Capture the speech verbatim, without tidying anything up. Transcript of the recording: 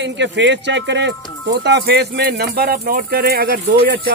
इनके face check करें, तोता फेस में नंबर आप नोट करें, अगर दो या चार।